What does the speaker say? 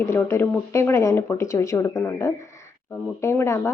ഇതിലോട്ടൊരു മുട്ടയും കൂടെ ഞാൻ പൊട്ടിച്ചൊഴിച്ച് കൊടുക്കുന്നുണ്ട്. അപ്പോൾ മുട്ടയും കൂടെ ആകുമ്പോൾ.